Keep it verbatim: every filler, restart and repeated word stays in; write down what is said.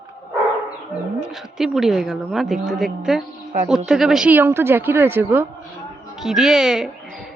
হুম, সত্যি বুড়ি হয়ে গেল মা দেখতে দেখতে। ওর থেকে বেশি ইয়ং তো জ্যাকি রয়েছে গো। কি রে?